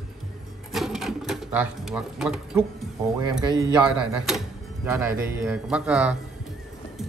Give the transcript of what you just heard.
Đây, bác rút hộ em cái doi này đây. Doi này thì các bác.